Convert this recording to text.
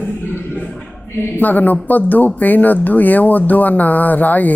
నాకు నొప్పొద్దు, పెయిన్ వద్దు, ఏమొద్దు అన్న రాయి.